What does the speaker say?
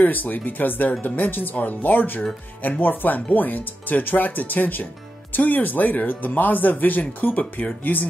Seriously, because their dimensions are larger and more flamboyant to attract attention. 2 years later, the Mazda Vision Coupe appeared using